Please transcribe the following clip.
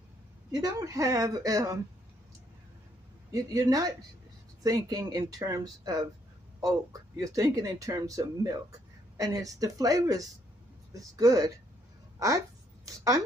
You don't have, you're not thinking in terms of oak. You're thinking in terms of milk. And the flavor is good. I'm